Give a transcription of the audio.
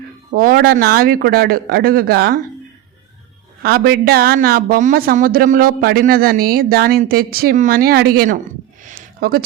ఓడ నావికుడు అడుగగా, ఆ బిడ్డ నా బొమ్మ సముద్రంలో పడినదని దానిని తెచ్చి ఇమ్మని అడిగెను. ఒక.